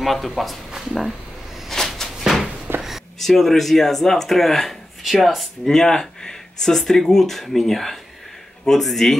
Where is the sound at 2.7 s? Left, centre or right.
Right.